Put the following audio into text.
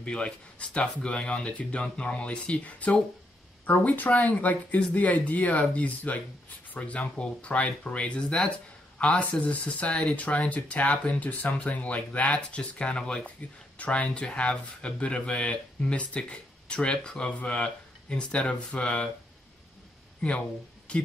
Be like stuff going on that you don't normally see. So are we trying, like, is the idea of these, like, for example, pride parades, is that us as a society trying to tap into something like that, just kind of like trying to have a bit of a mystic trip of instead of